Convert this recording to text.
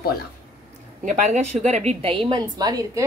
போகலாம். இங்கே பாருங்க, சுகர் எப்படி டைமண்ட்ஸ் மாதிரி இருக்கு.